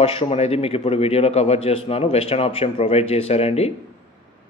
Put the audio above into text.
Washroom అనేది మీకు ఇప్పుడు వీడియోలో కవర్ చేస్తున్నాను. Western option provide చేశారండి.